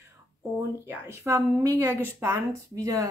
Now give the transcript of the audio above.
Und ja, ich war mega gespannt, wieder.